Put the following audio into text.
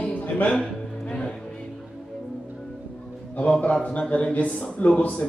Amen. अब हम प्रार्थना करेंगे सब लोगों से।